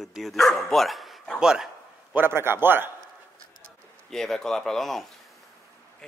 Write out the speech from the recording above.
Meu Deus do céu, bora, bora, bora pra cá, bora. E aí, vai colar pra lá ou não?